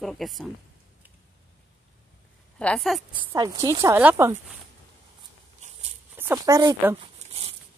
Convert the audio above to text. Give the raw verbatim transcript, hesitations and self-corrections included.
Creo que son. Raza salchicha, ¿verdad, Pan? Esos perritos.